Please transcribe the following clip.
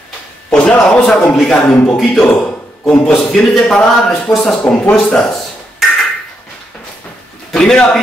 Pues nada, vamos a complicarlo un poquito. Composiciones de palabras, respuestas compuestas. Primera.